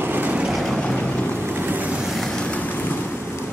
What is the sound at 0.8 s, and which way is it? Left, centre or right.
Boat, centre.